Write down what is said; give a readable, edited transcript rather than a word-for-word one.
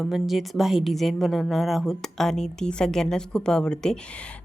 म्हणजेच बाही डिझाईन बनवणार आहोत आणि ती सगळ्यांनाच खूप आवडते.